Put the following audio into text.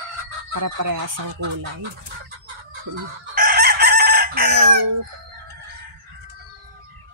Pare-parehas ang kulay. Hello.